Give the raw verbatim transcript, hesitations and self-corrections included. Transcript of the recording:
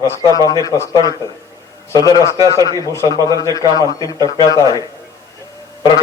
रस्ता बांधणे प्रस्तावित आहे. सदर रस्त्यासाठी भूसंपादनाचे काम अंतिम टप्प्यात आहे.